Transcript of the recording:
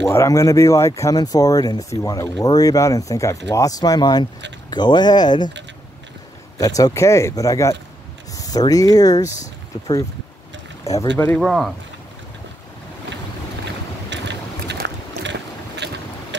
What I'm going to be like coming forward. And if you want to worry about it and think I've lost my mind, go ahead. That's okay. But I got 30 years to prove everybody wrong.